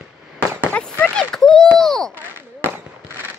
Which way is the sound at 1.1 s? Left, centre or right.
Centre.